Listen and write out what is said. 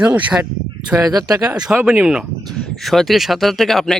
60-6 হাজার টাকা সর্বনিম্ন, 6 থেকে 7 হাজার টাকা আপনি।